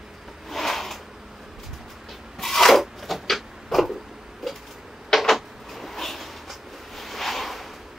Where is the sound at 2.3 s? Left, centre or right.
Centre.